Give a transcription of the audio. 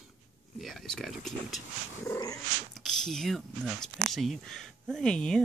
Yeah, these guys are cute. Cute, though, especially you. Look at you.